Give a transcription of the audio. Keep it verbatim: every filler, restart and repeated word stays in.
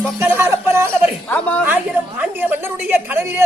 சொக்கநாரப்பனானவர் ஆயிரம் பாண்டிய மன்னருடைய கனவிலே.